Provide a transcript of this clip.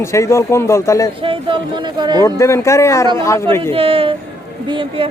সেই দল কোন দল তাহলে? সেই দল মনে করেন ভোট দেবেন কারে আর আসবে কে? বিএনপি।